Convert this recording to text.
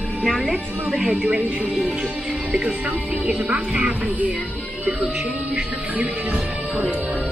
Now let's move ahead to ancient Egypt, because something is about to happen here that will change the future forever.